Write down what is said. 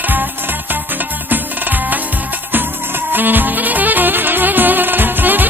(no speech)